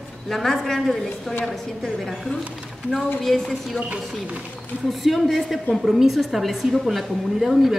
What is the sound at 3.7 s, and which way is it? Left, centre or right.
Speech, right.